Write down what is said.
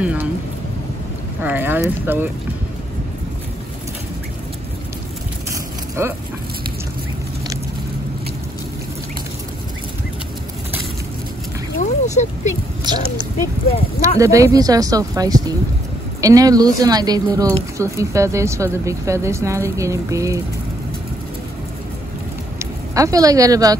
No. All right, I'll just throw it. Oh. You only should pick big bread. Not the babies are so feisty. And they're losing like their little fluffy feathers for the big feathers. Now they're getting big. I feel like that about